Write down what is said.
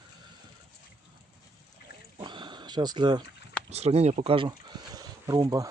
Сейчас для сравнения покажу Румба.